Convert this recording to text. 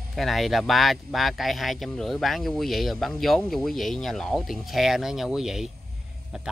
Cái này là ba cây 250 bán cho quý vị, rồi bán vốn cho quý vị nha, lỗ tiền xe nữa nha quý vị.